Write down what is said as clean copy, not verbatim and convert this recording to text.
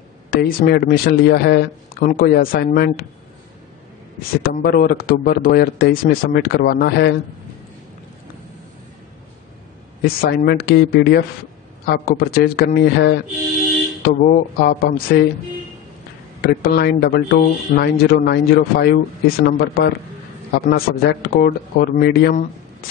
23 में एडमिशन लिया है उनको यह असाइनमेंट सितंबर और अक्टूबर 2023 में सबमिट करवाना है। इस असाइनमेंट की पीडीएफ आपको परचेज करनी है तो वो आप हमसे 9992290905 इस नंबर पर अपना सब्जेक्ट कोड और मीडियम।